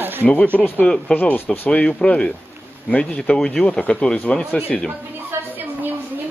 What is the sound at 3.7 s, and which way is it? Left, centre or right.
Speech, left.